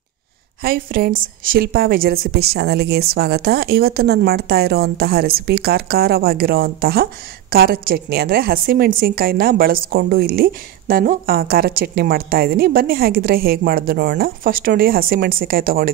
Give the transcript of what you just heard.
Hi friends, Shilpa veg recipes ಚಾನಲ್ಗೆ ಸ್ವಾಗತ. ಇವತ್ತು ನಾನು ಮಾಡ್ತಾ ಇರೋವಂತಹ ರೆಸಿಪಿ ಖಾರವಾಗಿರುವಂತಹ ಖಾರದ ಚಟ್ನಿ. ಅಂದರೆ ಹಸಿಮೆಣಸಿನ್ಕಾಯಿನ ಬಳಸ್ಕೊಂಡು ಇಲ್ಲಿ ನಾನು ಖಾರದ ಚಟ್ನಿ ಮಾಡ್ತಾ ಇದ್ದೀನಿ. ಬನ್ನಿ ಹಾಗಿದ್ರೆ ಹೇಗೆ ಮಾಡೋದು ನೋಡೋಣ. ಫಸ್ಟ್ ನೋಡಿ, ಹಸಿಮೆಣಸಿನ್ಕಾಯಿ ತೊಗೊಂಡಿದ್ದೀನಿ.